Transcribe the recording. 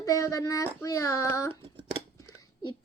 베어가 나왔고요. 이